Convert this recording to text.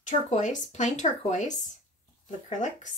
Turquoise, plain turquoise, Blickrylics.